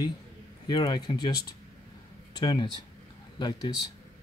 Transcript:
Here I can just turn it like this.